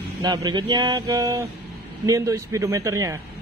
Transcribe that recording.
Nah, berikutnya ke ini untuk speedometernya.